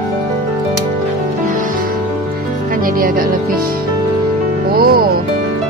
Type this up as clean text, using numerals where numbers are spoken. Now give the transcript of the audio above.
Kan jadi agak lebih. Oh.